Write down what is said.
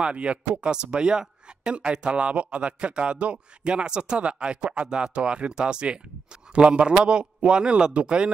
Soomaaliya ku qasbaya in ay tallaabo adag ka qaado ganacsatada ay ku caddaato arrintaasi. Lambar 2 waa nin la duqayn.